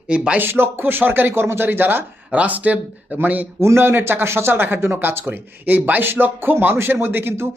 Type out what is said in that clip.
এই 22 লক্ষ সরকারি কর্মচারী যারা রাষ্ট্রের মানে উন্নয়নের চাকা সচল রাখার জন্য কাজ করে, এই 22 লক্ষ মানুষের মধ্যে কিন্তু